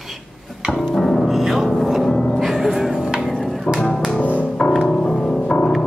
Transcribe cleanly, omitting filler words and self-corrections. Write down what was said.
No.